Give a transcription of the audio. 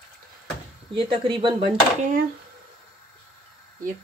ये तकरीबन बन चुके हैं। ये।